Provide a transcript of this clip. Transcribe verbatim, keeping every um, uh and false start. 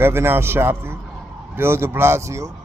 Reverend Al Sharpton, Bill de Blasio.